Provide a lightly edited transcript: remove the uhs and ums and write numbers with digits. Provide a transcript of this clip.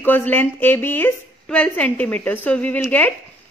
Because length AB is 12 centimeters. So we will get